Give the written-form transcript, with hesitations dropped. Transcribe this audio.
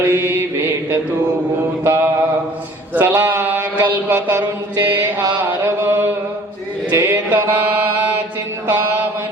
भेट तू भूता. चला कल्पतरूंचे आरव, चेतना चिंतामणी.